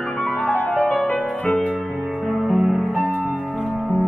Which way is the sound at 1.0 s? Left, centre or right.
Left.